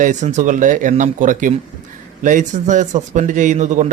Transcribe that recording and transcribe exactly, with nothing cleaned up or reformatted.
ലൈസൻസുകളുടെ എണ്ണം കുറയ്ക്കും. Licence suspend ചെയ്യുന്നതുകൊണ്ട്.